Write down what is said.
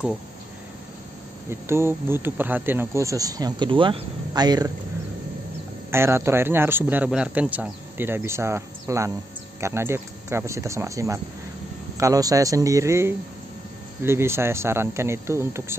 Itu butuh perhatian yang khusus. Yang kedua, aerator airnya harus benar-benar kencang, tidak bisa pelan karena dia kapasitas maksimal. Kalau saya sendiri lebih saya sarankan itu untuk